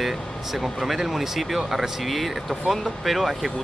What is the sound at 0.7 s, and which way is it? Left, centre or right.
Speech, centre.